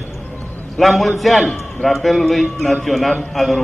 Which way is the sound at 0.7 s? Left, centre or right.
Centre.